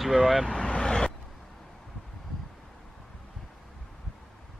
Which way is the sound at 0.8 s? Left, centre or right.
Left.